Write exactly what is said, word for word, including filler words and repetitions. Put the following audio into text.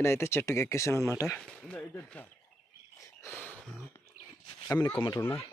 నేనైతే చెట్టుకి ఎక్కేసాను అనమాట. అమ్మి కొమ్మటున్నా.